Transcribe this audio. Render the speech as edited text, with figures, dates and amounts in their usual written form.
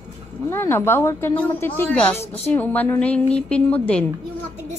Wala na, bawal ka nang matitigas. Kasi umano na yung ngipin mo din. Yung matigas.